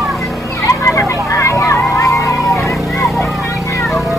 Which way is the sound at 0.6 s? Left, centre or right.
Left.